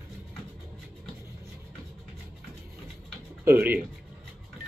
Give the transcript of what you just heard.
恶劣。